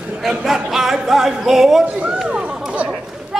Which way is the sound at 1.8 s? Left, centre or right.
Right.